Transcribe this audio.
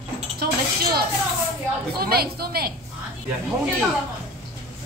저 맥주. 소맥, 소맥. 야, 형이.